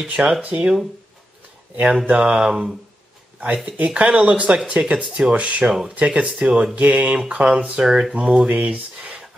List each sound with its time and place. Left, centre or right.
0.1 s speech: centre
0.4 s speech: right
2.0 s speech: right
3.8 s speech: right
5.6 s speech: centre
5.9 s speech: right
7.8 s speech: centre
8.1 s speech: right